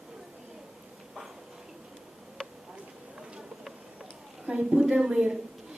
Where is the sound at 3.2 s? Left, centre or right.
Centre.